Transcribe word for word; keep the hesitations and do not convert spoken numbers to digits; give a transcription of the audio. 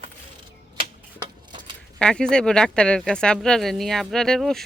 কাকি যাইব ডাক্তারের কাছে আবরারে নিয়ে, আবরারের ওষুধ।